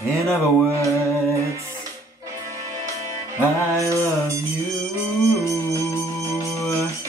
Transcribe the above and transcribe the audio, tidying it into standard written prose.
In other words, I love you.